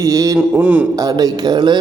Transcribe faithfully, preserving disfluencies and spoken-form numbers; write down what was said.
ஏன் உன் அடைக்கல.